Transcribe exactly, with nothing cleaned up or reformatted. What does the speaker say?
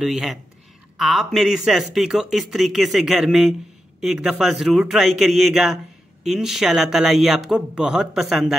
हुई है। आप मेरी इस रेसिपी को इस तरीके से घर में एक दफ़ा ज़रूर ट्राई करिएगा, इंशाअल्लाह ताला ये आपको बहुत पसंद आए।